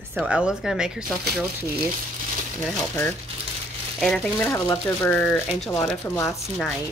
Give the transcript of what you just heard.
So Ella's going to make herself a grilled cheese. I'm going to help her. And I think I'm going to have a leftover enchilada from last night.